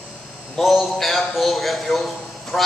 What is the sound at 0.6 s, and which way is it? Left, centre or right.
A man's voice, centre.